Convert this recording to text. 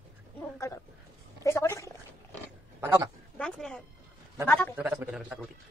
करो।